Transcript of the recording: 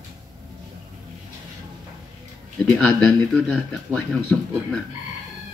Jadi adzan itu adalah dakwah yang sempurna.